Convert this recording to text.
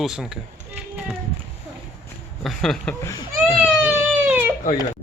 Бусинки. Ой.